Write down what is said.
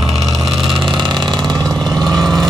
(no speech)